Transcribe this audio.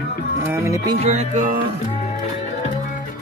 Mini pincher na ko.